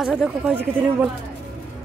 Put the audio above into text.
देखो गाइस कितनी बड़ा।